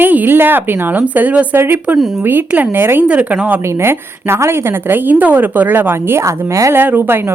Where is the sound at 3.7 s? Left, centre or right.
Right.